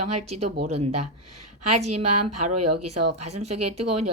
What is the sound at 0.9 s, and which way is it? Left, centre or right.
Speech, right.